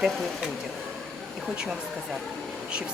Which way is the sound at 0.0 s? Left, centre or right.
Centre.